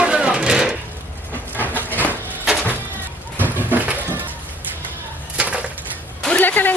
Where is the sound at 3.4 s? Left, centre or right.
Right.